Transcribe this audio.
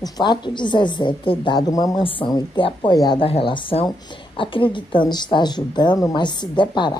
O fato de Zezé ter dado uma mansão e ter apoiado a relação, acreditando estar ajudando, mas se deparar.